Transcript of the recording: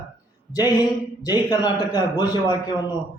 Jai Hind, Jai Karnataka ಘೋಷವಾಕ್ಯವನ್ನು.